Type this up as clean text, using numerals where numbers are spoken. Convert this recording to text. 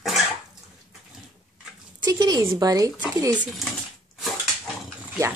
Take it easy, buddy. Take it easy. Yeah.